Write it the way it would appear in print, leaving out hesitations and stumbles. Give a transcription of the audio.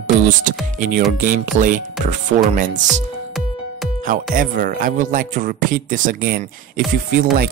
Boost in your gameplay performance. However, I would like to repeat this again. If you feel like